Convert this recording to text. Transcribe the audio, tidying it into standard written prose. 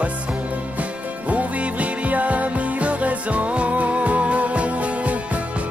Pour vivre, il y a mille raisons.